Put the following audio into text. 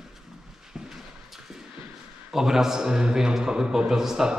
Obraz wyjątkowy, bo obraz ostatni.